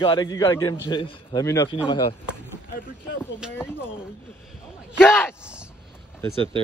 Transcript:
You gotta get him, Chase. Let me know if you need my help. Hey, be careful, man. You gonna... Yes! That's a third.